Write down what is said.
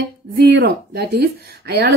Zero. That is, അയാൾ.